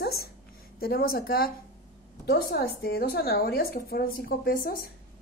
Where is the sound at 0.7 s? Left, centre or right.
Left.